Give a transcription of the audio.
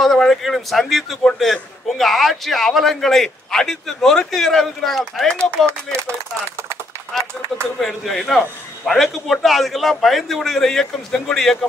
வழக்குகளையும் சந்தித்துக் கொண்டு உங்க ஆட்சி அவலங்களை அடித்து நொறுக்குகிறதுக்கு நாங்கள் தயங்க போவதில்லை என்பதைத்தான் நான் திரும்ப திரும்ப எடுத்துக்கிறேன். வழக்கு போட்டால் அதுக்கெல்லாம் பயந்து விடுகிற இயக்கம் செங்கொடி இயக்கம்.